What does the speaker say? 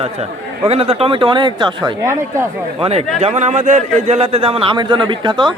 আচ্ছা, ওখানে তো টমেটো অনেক চাষ হয়। অনেক চাষ হয়। অনেক। যেমন আমাদের এই জেলাতে যেমন আমের জন্য বিখ্যাত।